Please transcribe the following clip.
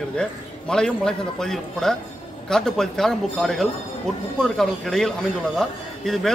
மலையும் மலை சார்ந்த பகுதியில் உட்பட காட்டுப்பகுதி தாழம்பூ காடுகள் ஒரு 30 காடுகளுக்கு இடையில் அமைந்துள்ளதால் இது.